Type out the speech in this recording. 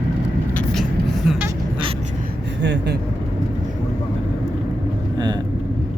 হ্যাঁ।